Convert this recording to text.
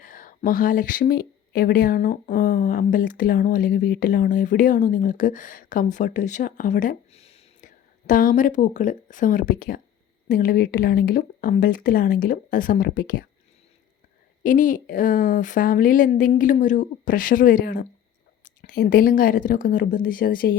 മഹാലക്ഷ്മി എവിടെയാണോ, അമ്പലത്തിലാണോ അല്ലെങ്കിൽ വീട്ടിലാണോ എവിടെയാണോ നിങ്ങൾക്ക് കംഫർട്ട് വെച്ചാൽ അവിടെ താമരപ്പൂക്കൾ സമർപ്പിക്കുക. നിങ്ങളുടെ വീട്ടിലാണെങ്കിലും അമ്പലത്തിലാണെങ്കിലും അത് സമർപ്പിക്കുക. ഇനി ഫാമിലിയിൽ എന്തെങ്കിലും ഒരു പ്രഷർ വരികയാണ്, എന്തെങ്കിലും കാര്യത്തിനൊക്കെ നിർബന്ധിച്ച് അത്.